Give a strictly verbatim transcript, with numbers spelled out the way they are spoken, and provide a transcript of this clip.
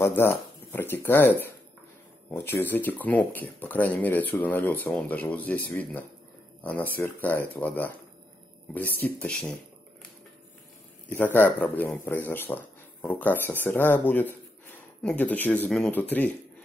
Вода протекает вот через эти кнопки. По крайней мере, отсюда нальется. Вон даже вот здесь видно. Она сверкает, вода. Блестит точнее. И такая проблема произошла. Рука вся сырая будет. Ну, где-то через минуту три.